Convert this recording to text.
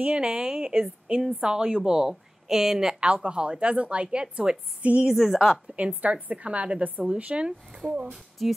DNA is insoluble in alcohol. It doesn't like it, so it seizes up and starts to come out of the solution. Cool. Do you